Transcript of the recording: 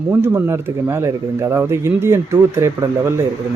3 மணி நேரத்துக்கு மேலே இருக்குதுங்க. அதாவது இந்தியன் 2 திரைப்படம் லெவலில் இருக்குதுங்க.